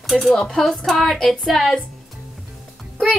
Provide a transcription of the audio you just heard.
There's a little postcard. It says,